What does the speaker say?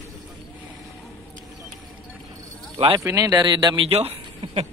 Live ini dari Dam Ijo.